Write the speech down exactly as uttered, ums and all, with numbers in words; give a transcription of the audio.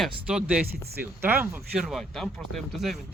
сто десять сил. Там вообще рвать, там просто М Т З він.